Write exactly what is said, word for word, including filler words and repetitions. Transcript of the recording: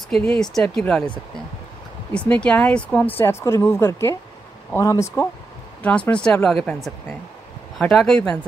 उसके लिए इस टाइप की ब्रा ले सकते हैं। इसमें क्या है, इसको हम स्ट्रैप्स को रिमूव करके और हम इसको ट्रांसपेरेंट स्ट्रैप लगा के पहन सकते हैं, हटा के भी पहन सकते हैं।